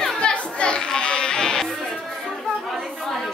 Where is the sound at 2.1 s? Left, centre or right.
Centre.